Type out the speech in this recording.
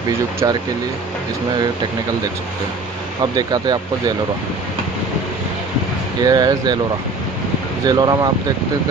बीज उपचार के लिए इसमें टेक्निकल देख सकते हैं। अब दिखाते हैं आपको जेलोरा। ये है जेलोरा। जेलोरा में आप देखते